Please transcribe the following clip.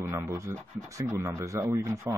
Single numbers, is that all you can find?